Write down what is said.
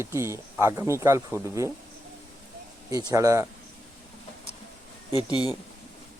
এটি আগামীকাল ফুটবে। এছাড়া এটি।